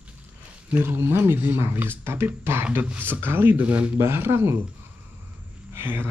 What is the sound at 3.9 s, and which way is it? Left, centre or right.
Speech, right.